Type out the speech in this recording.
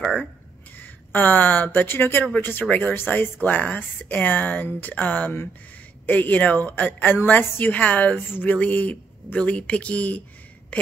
But, you know, get just a regular sized glass, and, you know, unless you have really, really picky